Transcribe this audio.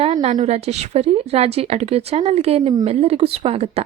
ನಾನು ರಾಜೇಶ್ವರಿ, ರಾಜಿ ಅಡುಗೆ ಚಾನಲ್ಗೆ ನಿಮ್ಮೆಲ್ಲರಿಗೂ ಸ್ವಾಗತ.